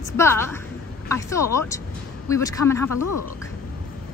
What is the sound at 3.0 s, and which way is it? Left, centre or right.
Speech, left.